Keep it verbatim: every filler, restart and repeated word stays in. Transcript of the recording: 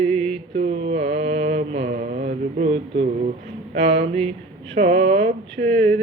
এই তো আমার ব্রত, আমি সব ছেড়ে।